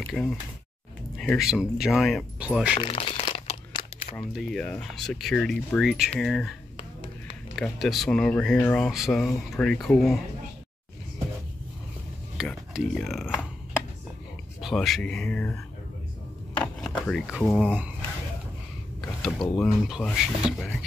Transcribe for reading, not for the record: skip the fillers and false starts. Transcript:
Here's some giant plushes from the security breach here. Got this one over here also, pretty cool. Got the plushie here, pretty cool. Got the balloon plushies back.